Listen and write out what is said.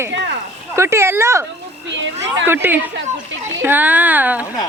కుట్టి ఎల్లో కుట్టి.